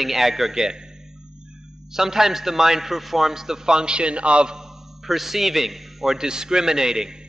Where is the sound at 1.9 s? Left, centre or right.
Centre; by 4.5 s right.